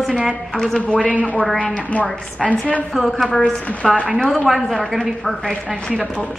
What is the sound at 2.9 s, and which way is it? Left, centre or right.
A woman's voice, centre.